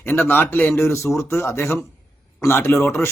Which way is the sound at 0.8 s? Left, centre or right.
Left.